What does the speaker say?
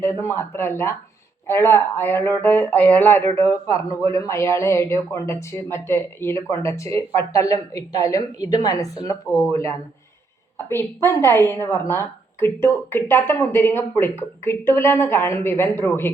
എന്ന് മാത്രമല്ല, അയാളോട് അയാൾ ആരോടോ പറഞ്ഞു പോലും അയാളെ എവിടെയോ കൊണ്ടുവച്ച് മറ്റേ ഇതിൽ കൊണ്ടുവച്ച് പട്ടെല്ലാം ഇട്ടാലും ഇത് മനസ്സിൽ നിന്ന് പോവില്ലാന്ന്. അപ്പം ഇപ്പം എന്തായി എന്ന് പറഞ്ഞാൽ കിട്ടാത്ത മുന്തിരിങ്ങ പുളിക്കും, കിട്ടൂലെന്ന് കാണുമ്പോൾ ഇവൻ ദ്രോഹിക്കും.